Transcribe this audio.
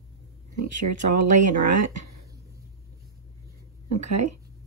Make sure it's all laying right. Okay.